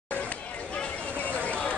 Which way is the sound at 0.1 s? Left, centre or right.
Left.